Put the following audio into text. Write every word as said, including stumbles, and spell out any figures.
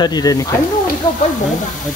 살이라니까. 아니, 그러니까 빨리 먹어봐.